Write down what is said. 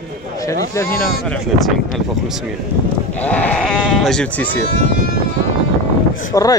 شاري 30. 30,500. الله يجيب التيسير. الرأي.